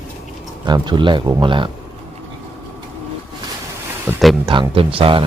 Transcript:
น้ำชุดแรกลงมาแล้ว เต็มถังเต็มซานะ